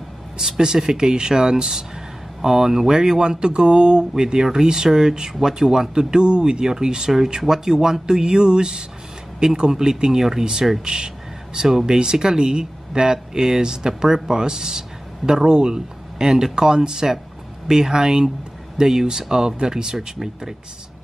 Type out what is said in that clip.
Specifications on where you want to go with your research, what you want to do with your research, what you want to use in completing your research. So basically, that is the purpose, the role, and the concept behind the use of the research matrix.